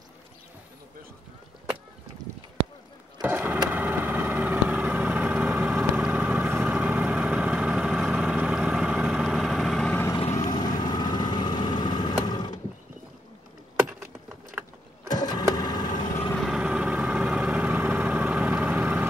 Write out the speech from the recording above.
Jedno 5-6.